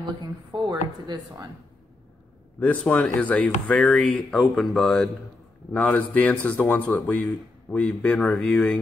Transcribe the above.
Looking forward to this one. This one is a very open bud, not as dense as the ones that we've been reviewing.